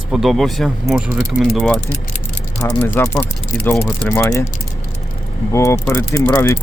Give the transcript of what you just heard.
Сподобався, можу рекомендувати. Гарний запах і довго тримає. Бо перед тим брав.